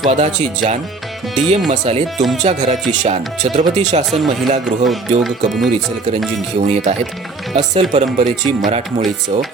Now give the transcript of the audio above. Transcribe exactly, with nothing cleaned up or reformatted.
स्वादाची जान, D M मसाले, तुमच्या घराची शान. छत्रपती शासन महिला गृह उद्योग, कबनूर, इचलकरंजी घेऊन येत आहेत अस्सल परंपरेची मराठमोळी चव.